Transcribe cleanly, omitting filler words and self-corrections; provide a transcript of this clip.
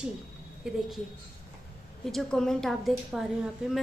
ये देखिए, ये जो कमेंट आप देख पा रहे हो यहाँ पे, मैं।